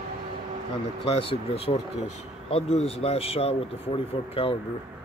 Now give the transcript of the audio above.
On the classic Resortes. I'll do this last shot with the 44 caliber.